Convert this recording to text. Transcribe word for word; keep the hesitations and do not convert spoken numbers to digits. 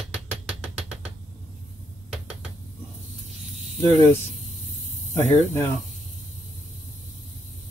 There it is. I hear it now.